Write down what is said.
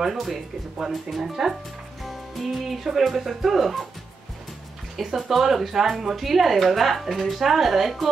Algo que se puedan desenganchar. Y yo creo que eso es todo. Eso es todo lo que llevaba en mi mochila. De verdad, desde ya agradezco.